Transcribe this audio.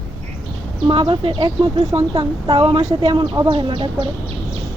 মা বাপের একমাত্র সন্তান, তাও আমার সাথে এমন অবহেলাটা করে।